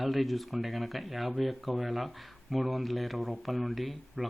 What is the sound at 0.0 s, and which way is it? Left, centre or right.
Speech, centre.